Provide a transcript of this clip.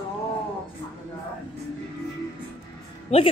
Look at